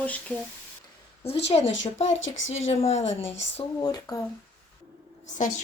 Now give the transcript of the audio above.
Звичайно, що перчик свіжемелений, солька. Все, що